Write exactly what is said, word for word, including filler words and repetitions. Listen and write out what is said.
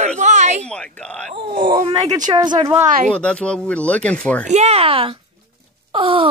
Y. Oh my god. Oh, Mega Charizard Y. Oh, that's what we were looking for. Yeah. Oh.